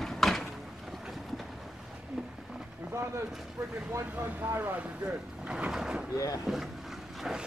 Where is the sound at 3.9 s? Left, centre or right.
Right.